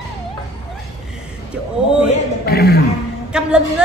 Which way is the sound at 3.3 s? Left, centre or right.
Centre.